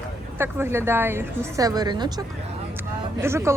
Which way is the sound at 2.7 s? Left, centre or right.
Centre.